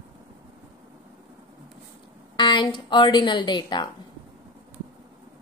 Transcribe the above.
and ordinal data.